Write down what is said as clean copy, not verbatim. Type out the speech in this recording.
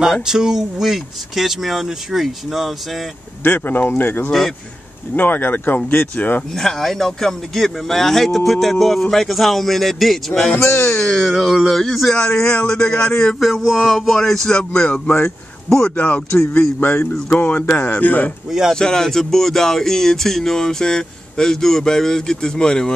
About 2 weeks, catch me on the streets, you know what I'm saying? Dipping on niggas, huh? Dipping. You know I gotta come get you, huh? Nah, ain't no coming to get me, man. I hate to put that boy from Acres Home in that ditch, man. Man, oh look, you see how they handle the nigga out here in Fifth Ward, boy, they something else, man. Bulldog TV, man, it's going down, man. We out. Shout out to Bulldog ENT, you know what I'm saying? Let's do it, baby. Let's get this money, man.